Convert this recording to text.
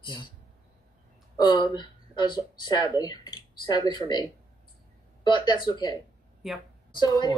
Yeah. Sadly for me, but that's okay. Yep. So anyway.